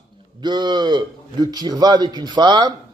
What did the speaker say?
De kirva avec une femme.